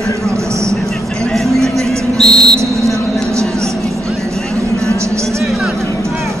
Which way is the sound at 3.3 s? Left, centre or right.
Right.